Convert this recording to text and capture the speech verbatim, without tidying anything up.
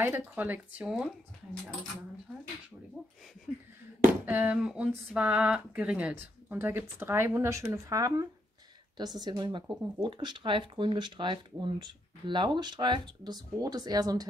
Kollektion. Das kann ich nicht alles in der Hand halten, Entschuldigung. Ähm, und zwar geringelt. Und da gibt es drei wunderschöne Farben. Das ist jetzt, muss ich mal gucken, rot gestreift, grün gestreift und blau gestreift. Das Rot ist eher so ein